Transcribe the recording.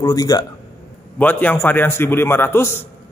Buat yang varian 1500,